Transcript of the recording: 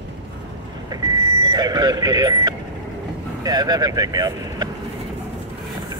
Hey, Chris, get you. Yeah, have him pick me up.